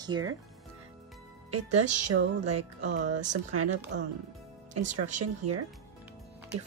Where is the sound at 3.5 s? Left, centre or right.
Right.